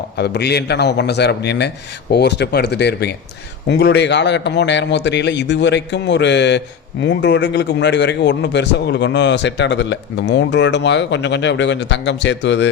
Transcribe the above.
அது ப்ரில்லியண்ட்டாக நம்ம பண்ண சார் அப்படின்னு ஒவ்வொரு ஸ்டெப்பும் எடுத்துகிட்டே இருப்பீங்க. உங்களுடைய காலகட்டமோ நேரமோ தெரியல, இது வரைக்கும் ஒரு 3 வருடங்களுக்கு முன்னாடி வரைக்கும் ஒன்றும் பெருசாக உங்களுக்கு ஒன்றும் செட் ஆனதில்லை. இந்த 3 வருடமாக கொஞ்சம் கொஞ்சம் அப்படியே கொஞ்சம் தங்கம் சேர்த்துவது.